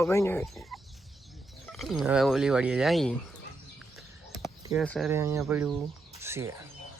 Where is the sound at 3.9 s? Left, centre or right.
Centre.